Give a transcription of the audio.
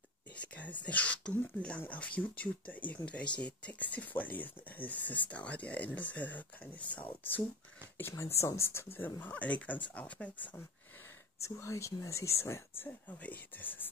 Ich kann jetzt nicht stundenlang auf YouTube da irgendwelche Texte vorlesen. Es dauert ja endlos, hört keine Sau zu. Ich meine, sonst tun sie immer alle ganz aufmerksam zuhorchen, was ich so erzähle. Aber das ist.